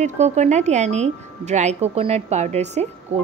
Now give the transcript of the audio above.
Coconut यानी dry coconut powder से coat.